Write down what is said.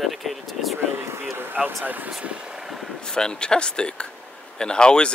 Dedicated to Israeli theater outside of Israel. Fantastic. And how is